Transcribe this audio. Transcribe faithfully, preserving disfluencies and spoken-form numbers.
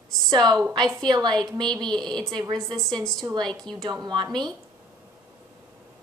So I feel like maybe it's a resistance to like, you don't want me.